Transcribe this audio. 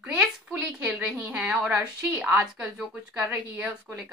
Gracefully खेल रही हैं और अर्शी आजकल जो कुछ कर रही है उसको लेकर।